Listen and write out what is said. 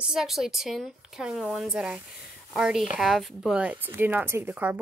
This is actually 10, counting the ones that I already have, but did not take the cardboard.